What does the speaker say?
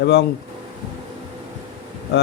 এবং।